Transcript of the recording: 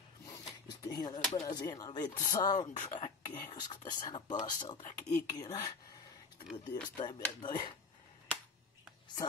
Ja sitten hienoimpana siinä on vittu soundtrack, koska tässä on paras soundtrack ikinä. Sitten löytyy jostain vielä toi.